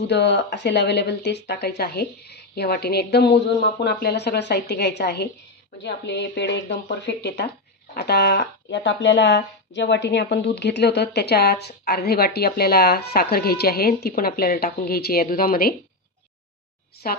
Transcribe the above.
दूध असेल अवेलेबल तेच टाकायचं आहे. या वाटीने एकदम मोजून मापून आपल्याला सगळं साहित्य घ्यायचं आहे, म्हणजे आपले पेढे एकदम परफेक्ट येतात. आता यात आपल्याला ज्या वाटीने आपण दूध घेतलं होतं त्याच्याच अर्धे वाटी आपल्याला साखर घ्यायची आहे, ती पण आपल्याला टाकून घ्यायची आहे या दुधामध्ये. साखर.